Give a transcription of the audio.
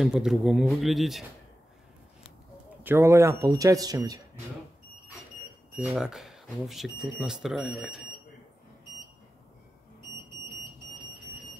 По-другому выглядеть. Че, Володя, получается что-нибудь? Да. Так, Вовчик тут настраивает.